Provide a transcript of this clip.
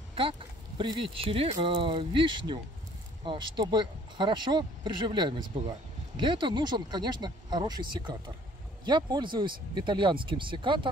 Как привить вишню, чтобы хорошо приживляемость была? Для этого нужен, конечно, хороший секатор. Я пользуюсь итальянским секатором.